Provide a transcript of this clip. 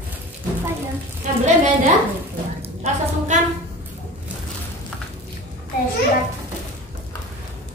Apa ya? Sambelnya Mbak Endah? Rasa sungkan.